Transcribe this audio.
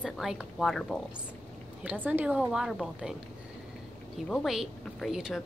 Doesn't like water bowls. He doesn't do the whole water bowl thing. He will wait for you to